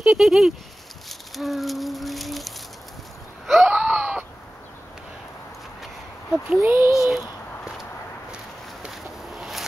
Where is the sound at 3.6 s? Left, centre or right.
Centre.